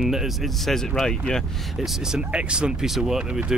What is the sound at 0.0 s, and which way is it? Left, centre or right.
Speech, centre.